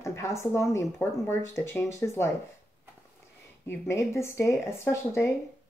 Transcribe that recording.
and pass along the important words that changed his life. You've made this day a special day.